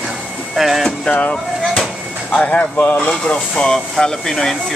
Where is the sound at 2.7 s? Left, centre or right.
Left.